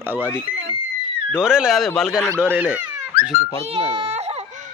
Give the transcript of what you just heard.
అది డోరేలే, అదే బాల్కనీలో డోరేలే పడుతుందా?